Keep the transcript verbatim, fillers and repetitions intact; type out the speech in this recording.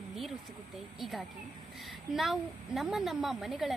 ನೀರು ಸಿಗುತ್ತೆ. ಹೀಗಾಗಿ ನಾವು ನಮ್ಮ ನಮ್ಮ ಮನೆಗಳ.